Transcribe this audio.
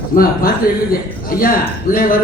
அம்மா பார்த்து எழுதுங்க ஐயா. பிள்ளை.